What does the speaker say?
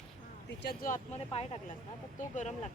तिच्यात जो आतमध्ये पाय टाकलास ना, तर तो गरम लागतो.